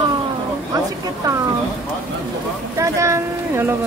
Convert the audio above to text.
맛있겠다. 짜잔, 여러분.